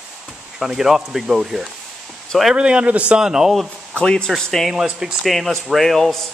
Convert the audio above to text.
Trying to get off the big boat here. So everything under the sun, all the cleats are stainless, big stainless rails.